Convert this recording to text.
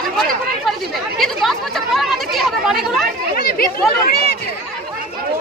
ক্ষতিপূরণ করে দিবে, কিন্তু 10 বছর পর আমাদের কি হবে বাড়িগুলো?